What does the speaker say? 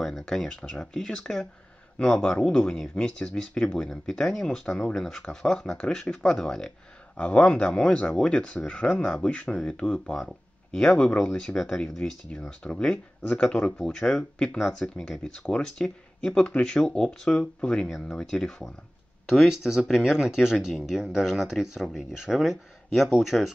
Конечно же, оптическое, но оборудование вместе с бесперебойным питанием установлено в шкафах на крыше и в подвале, а вам домой заводят совершенно обычную витую пару. Я выбрал для себя тариф 290 рублей, за который получаю 15 мегабит скорости и подключил опцию повременного телефона. То есть за примерно те же деньги, даже на 30 рублей дешевле, я получаю